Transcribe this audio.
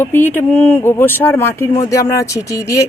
পিট এবং গোবর সার মাটির মধ্যে আপনারা ছিটিয়ে দিয়ে।